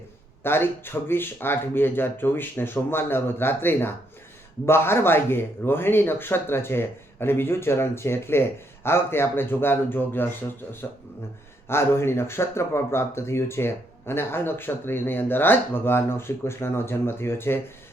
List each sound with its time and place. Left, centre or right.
0.4 s a man's voice: left